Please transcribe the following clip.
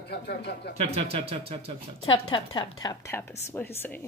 Tap, tap, tap, tap, tap, tap, tap, tap, tap. Tap, tap, tap, tap, tap is what he's saying.